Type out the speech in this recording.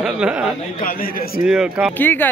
جی، کی گل؟